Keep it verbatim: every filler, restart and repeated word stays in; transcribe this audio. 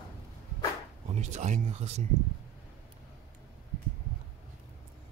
Auch nichts eingerissen.